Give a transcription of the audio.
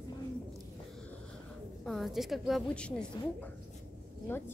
Здесь как бы обычный звук, но.